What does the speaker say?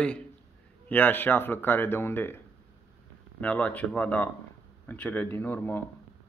Ia și află care de unde e. Mi-a luat ceva, dar în cele din urmă.